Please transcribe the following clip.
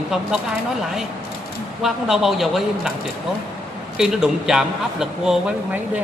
Không, đâu có ai nói lại. Qua cũng đâu bao giờ qua im lặng tuyệt đối. Khi nó đụng chạm áp lực vô với mấy đứa.